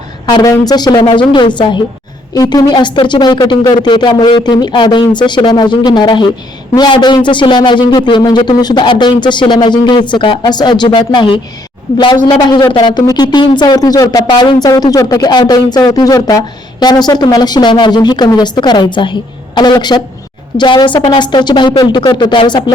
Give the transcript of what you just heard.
अर्धा इंच शिलाई मार्जिन घ्यायचं आहे. इथे मी अस्तरची बाही कटिंग करते, त्यामुळे इथे मी अर्धा इंच शिलाई मार्जिन घेणार आहे. मी अर्धा इंच शिलाई मार्जिन घेते म्हणजे तुम्ही सुद्धा अर्धा इंच शिलाई मार्जिन घ्यायचं का, असं अजिबात नाही. ब्लाऊजला बाही जोडताना तुम्ही किती इंचावरती जोडता, 0.75 इंचावरती जोडता की अर्धा इंचावरती जोडता, यानुसार तुम्हाला शिलाई मार्जिन ही कमी जास्त करायचं आहे. आलं लक्षात? ज्यावेळेस आपण अस्तरची बाही पलटी करतो त्यावेळेस आपलं